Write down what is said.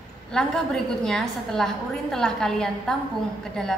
Langkah berikutnya, setelah urin telah kalian tampung ke dalam